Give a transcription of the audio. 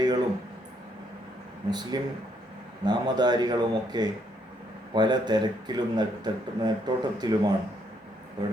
മുസ്ലിം നാമധാരികളുമൊക്കെ പല തിരക്കിലും നെട്ടോട്ടത്തിലുമാണ്.